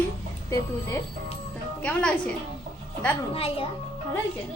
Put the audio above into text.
তেঁতুলের। তো কেমন লাগছে? দারুণ। ভালো। ভালো হয়েছে।